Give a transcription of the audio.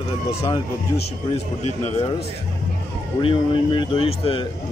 Elbasanit, po të gjithë Shqipërisë për ditën e verës. Urimi më i mirë do ishte.